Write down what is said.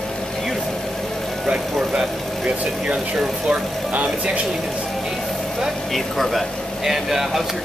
Beautiful red Corvette we have sitting here on the showroom floor. It's actually his eighth Vette? Eighth Corvette. And how's your